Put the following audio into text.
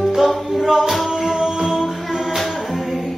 ต้องร้องไห้